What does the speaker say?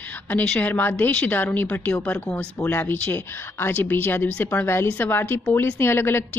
અને શહેરમાં દેશી દારૂની ભઠ્ઠીઓ પર ઘોંસ બોલાવી છે. આજે બીજા દિવસે પણ વહેલી સવારથી પોલીસની અલગ અલગ.